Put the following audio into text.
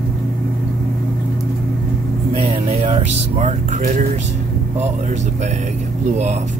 Man, they are smart critters. Oh, there's the bag. It blew off.